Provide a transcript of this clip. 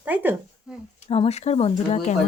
তাই তো? নমস্কার বন্ধুরা, কেমন?